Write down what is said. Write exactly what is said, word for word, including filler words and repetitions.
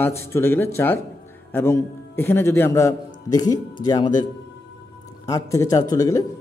পাঁচ চলে গেলে চার, এবং এখানে যদি আমরা দেখি যে আমাদের আট থেকে চার চলে গেলে।